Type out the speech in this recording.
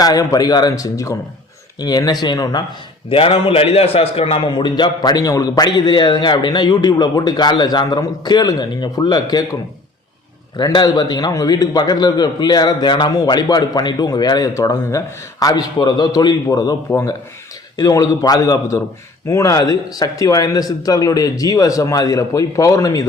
கட்டாயம் பரிகாரம் செஞ்சுக்கணும். நீங்கள் என்ன செய்யணும்னா, தினமும் லலிதா சகஸ்ரநாமம் முடிஞ்சால் படிங்க. உங்களுக்கு படிக்க தெரியாதுங்க அப்படின்னா யூடியூப்பில் போட்டு காலைல சாயந்தரமும் கேளுங்க. நீங்கள் ஃபுல்லாக கேட்கணும். ரெண்டாவது பார்த்தீங்கன்னா, உங்கள் வீட்டுக்கு பக்கத்தில் இருக்கிற பிள்ளையாரை தினமும் வழிபாடு பண்ணிவிட்டு உங்கள் வேலையை தொடங்குங்க. ஆஃபீஸ் போகிறதோ தொழில் போகிறதோ போங்க. இது உங்களுக்கு பாதுகாப்பு தரும். மூணாவது, சக்தி வாய்ந்த சித்தர்களுடைய ஜீவ சமாதியில் போய் பௌர்ணமி.